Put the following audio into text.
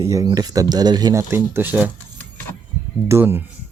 Yung ref tab, dadalhin natin to siya dun.